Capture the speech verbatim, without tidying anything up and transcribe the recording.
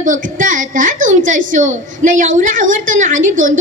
बघतात हा तुमचा शो नाही एवढा आवडतो ना आणि दोन.